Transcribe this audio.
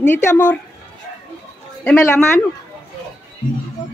Nite, amor. Deme la mano.